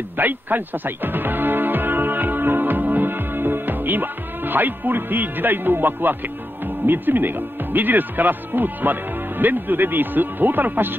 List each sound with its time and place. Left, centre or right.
0.2 s music: right
6.9 s speech: right